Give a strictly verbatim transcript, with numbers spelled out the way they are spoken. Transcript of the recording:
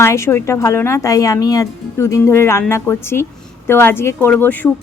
মায়ের শরীরটা ভালো না, তাই আমি দুদিন ধরে রান্না করছি। তো আজকে করব।